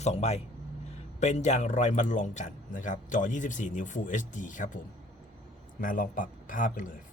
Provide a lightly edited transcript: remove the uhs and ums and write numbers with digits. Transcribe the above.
2 ใบ เป็นอย่างไรมาลองกันนะครับ จอ 24 นิ้ว Full HD ครับผม มาลองปรับภาพกันเลย